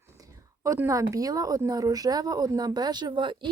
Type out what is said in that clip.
Одна біла, одна рожева, одна бежева і